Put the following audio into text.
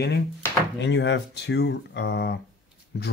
And you have two.